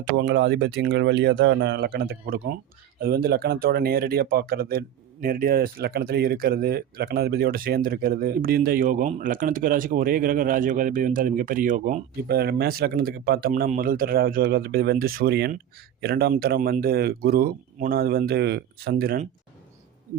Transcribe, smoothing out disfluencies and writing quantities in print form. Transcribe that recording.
துவங்கள் ஆதிபத்தியங்கள் வழியாக தான் லக்கணத்துக்கு கொடுக்கும். அது வந்து லக்கணத்தோட நேரடியாக பார்க்கறது, நேரடியாக லக்கணத்தில் இருக்கிறது, லக்கணாதிபதியோடு சேர்ந்து இருக்கிறது, இப்படி இருந்த யோகம். லக்கணத்துக்கு ராசிக்கு ஒரே கிரக ராஜயோகாதிபதி வந்து அது மிகப்பெரிய யோகம். இப்போ மேச லக்கணத்துக்கு பார்த்தோம்னா முதல் தர ராஜயோகாதிபதி வந்து சூரியன், இரண்டாம் தரம் வந்து குரு, மூணாவது வந்து சந்திரன்.